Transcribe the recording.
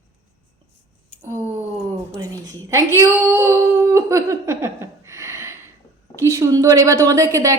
ও করে নিয়েছি, thank you. কি সুন্দর। এবার তোমাদেরকে দেখ।